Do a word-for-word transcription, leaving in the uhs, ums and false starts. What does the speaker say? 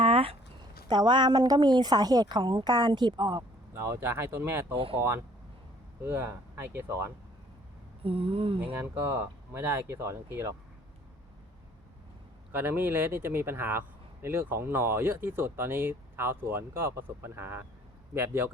แต่ว่ามันก็มีสาเหตุของการถีบออก เราจะให้ต้นแม่โตก่อน เพื่อให้เกสร อืม ไม่งั้นก็ไม่ได้เกสรทันทีหรอก กานามี่เลสนี่จะมีปัญหาในเรื่องของหน่อเยอะที่สุดตอนนี้ชาวสวนก็ประสบปัญหาแบบเดียวกัน